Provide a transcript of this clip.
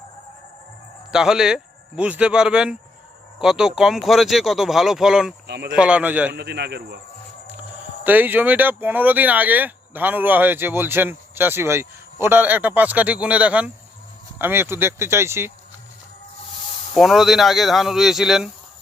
তাহলে বুঝতে পারবেন কত কম খরচে কত ভালো ফলন ফলানো যায়। 15 দিন আগে রুয়া। তো এই জমিটা 15 দিন আগে ধান রোয়া হয়েছে বলছেন চাষি ভাই। ওটার একটা পাঁচকাঠি গুনে দেখান, আমি একটু দেখতে চাইছি। 15 দিন আগে ধান রুয়েছিলেন।